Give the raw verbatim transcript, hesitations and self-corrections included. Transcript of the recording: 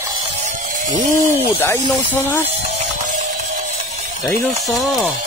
โอ้ไดโนเสาร์ ไดโนเสาร์